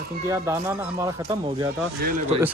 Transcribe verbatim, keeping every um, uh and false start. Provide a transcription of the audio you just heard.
क्योंकि यार दाना ना हमारा ख़त्म हो गया था। तो इस।